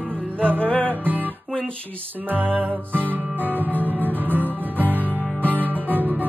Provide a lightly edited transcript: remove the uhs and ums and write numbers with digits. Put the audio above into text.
Love her when she smiles.